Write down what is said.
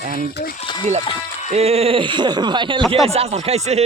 দিলাম। এ ফাইনাল আচার খাইছে।